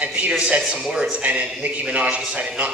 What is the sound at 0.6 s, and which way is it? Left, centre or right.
Speech, centre.